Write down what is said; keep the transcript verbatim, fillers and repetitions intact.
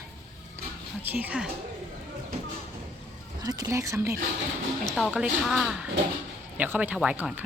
โอเคค่ะ ภารกิจแรกสำเร็จ ไปต่อกันเลยค่ะ เดี๋ยวเข้าไปถวายก่อน